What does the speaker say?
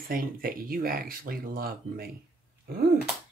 Think that you actually love me. Ooh.